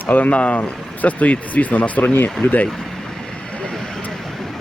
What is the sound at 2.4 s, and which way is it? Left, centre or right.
Speech, left.